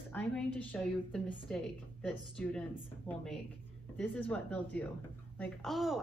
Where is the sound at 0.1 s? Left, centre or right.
Centre.